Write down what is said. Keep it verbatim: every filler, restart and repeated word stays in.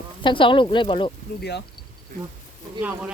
ทั้งสองลูกเลยบ่ลูก ลูกเดียว